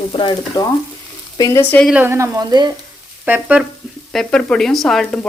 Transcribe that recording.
சூப்பராக எடுத்துட்டோம். இப்போ இந்த ஸ்டேஜில் வந்து நம்ம வந்து பெப்பர் பொடியும் சால்ட்டும்.